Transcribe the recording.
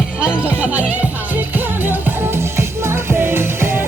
반응 좋다, 반응 좋다.